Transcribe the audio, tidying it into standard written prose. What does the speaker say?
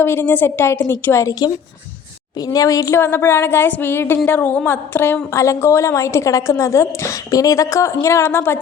വിരിഞ്ഞ് സെറ്റായിട്ട് നിൽക്കുമായിരിക്കും. പിന്നെ വീട്ടിൽ വന്നപ്പോഴാണ് ഗൈസ് വീടിന്റെ റൂം അത്രയും അലങ്കോലമായിട്ട് കിടക്കുന്നത്. പിന്നെ ഇതൊക്കെ ഇങ്ങനെ കിടന്നാൽ.